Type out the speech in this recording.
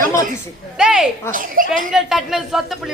ஏமாத்திச்சு. டேய், பெண்கள் தட்டினது சொத்த புள்ளி.